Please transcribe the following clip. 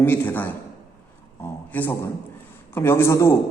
되다야. 해석은. 그럼 여기서도.